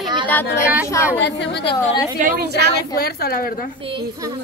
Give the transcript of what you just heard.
Invitada a tu baby shower. Hicimos un gran esfuerzo, la verdad. Sí.